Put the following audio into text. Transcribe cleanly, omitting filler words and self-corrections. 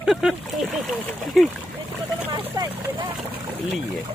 Dia cuma tolong masak je lah. Geli eh.